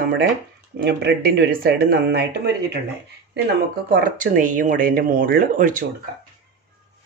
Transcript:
നമ്മുടെ ബ്രെഡിന്റെ ഒരു സൈഡ് നന്നായിട്ട് മൊരിഞ്ഞിട്ടുണ്ട്. ഇനി നമുക്ക് കുറച്ച് നെയ്യും കൂടെ ഇതിന്റെ മുകളിൽ ഒഴിച്ചു കൊടുക്കാം.